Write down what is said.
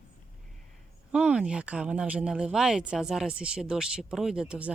Он яка вона вже наливається, а зараз іще дощик пройде, то взагалі.